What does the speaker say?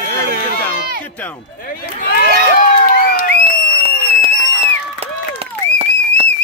Get down, get down. There you go.